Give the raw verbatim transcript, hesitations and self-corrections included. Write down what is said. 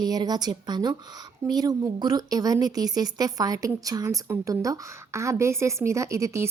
క్లియర్గా చెప్పాను. మీరు ముగ్గురు ఎవరిని తీసేస్తే ఫైటింగ్ ఛాన్స్ ఉంటుందో ఆ బేసిస్ మీద ఇది.